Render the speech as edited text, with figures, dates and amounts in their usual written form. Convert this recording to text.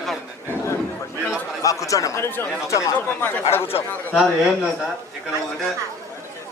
కూర్చోండి అమ్మా. కూర్చోమ్మా. ఆడ కూర్చో. సార్, ఏం లేదు సార్, ఇక్కడ అంటే.